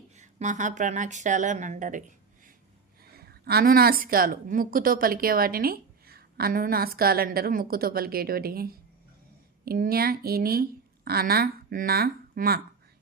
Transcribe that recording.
మహాప్రాణాక్షరాలు అని అంటారు. అనునాసికాలు, ముక్కుతో పలికే వాటిని అనునాసికాలు అంటారు. ముక్కుతో పలికేటువంటి ఇన్య, ఇని, అన, న, మ.